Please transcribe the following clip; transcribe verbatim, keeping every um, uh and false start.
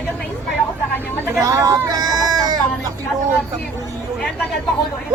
Na-inspire ako sa kanya. Matagal Grabe! Ang laki nun! Eh, ang tagal pa kuluin.